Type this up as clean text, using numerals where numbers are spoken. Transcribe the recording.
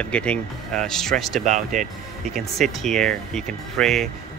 Of getting stressed about it, you can sit here, you can pray.